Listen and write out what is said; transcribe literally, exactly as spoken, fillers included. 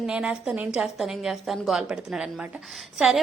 నేనేస్తా, నేను చేస్తాను, నేను చేస్తాను గోల పెడుతున్నాడు అనమాట. సరే.